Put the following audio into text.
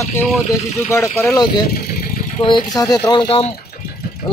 કેવો દેશી જુગાડ કરેલો છે, તો એક સાથે ત્રણ કામ.